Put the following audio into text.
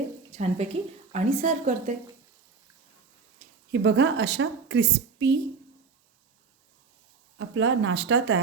छानपैकी आणि सर्व करते. ही बघा, अशा क्रिस्पी आपला नाश्ता तयार.